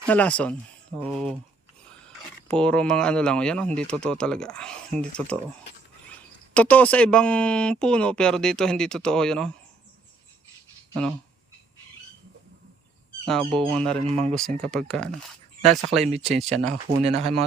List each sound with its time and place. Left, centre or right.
0.1 s speech: centre
2.5 s speech: centre
13.2 s speech: centre
16.8 s speech: right